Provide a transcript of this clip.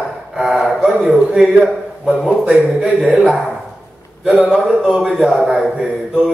Có nhiều khi á, mình muốn tìm những cái dễ làm, cho nên nói với tôi bây giờ này thì tôi.